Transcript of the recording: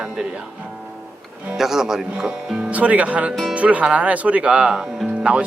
안 들려. 약하단 말입니까? 소리가 줄 하나하나의 소리가 나오지.